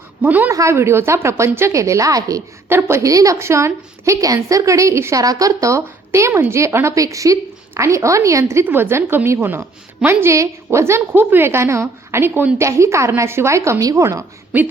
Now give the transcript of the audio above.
म्हणून हा व्हिडिओचा प्रपंच केलेला आहे. तर पहिले लक्षण हे कॅन्सरकडे इशारा करतं, ते म्हणजे अनपेक्षित आणि अनियंत्रित वजन कमी होणं. म्हणजे वजन खूप वेगानं आणि कोणत्याही कारणाशिवाय कमी होणं.